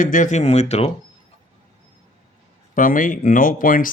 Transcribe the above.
વિદ્યાર્થી મિત્રો, પ્રમેય 9.